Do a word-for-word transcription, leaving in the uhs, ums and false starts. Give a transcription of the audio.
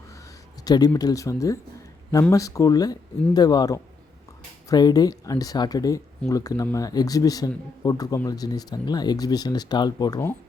Study materials வந்து நம்ம ஸ்கூலில் இந்த வாரம் Friday and Saturday உங்களுக்கு நம்ம எக்ஸிபிஷன் போட்டிருக்கோம்ல ஜெனிஸ்டாங்களா, எக்ஸிபிஷனில் ஸ்டால் போடுறோம்.